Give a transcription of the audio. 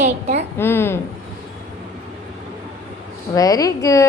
8. Very good.